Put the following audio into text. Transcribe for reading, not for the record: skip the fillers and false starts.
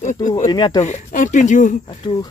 Aduh, ini ada. Aduh, Ju. Aduh.